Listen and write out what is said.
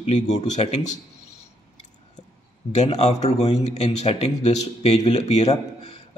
Go to settings. Then after going in settings, this page will appear up.